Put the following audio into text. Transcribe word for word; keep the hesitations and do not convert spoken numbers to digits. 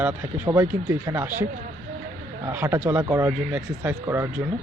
থাকে সবাই কিন্তু এখানে আসে হাঁটাচলা করার জন্য, এক্সারসাইজ করার জন্য।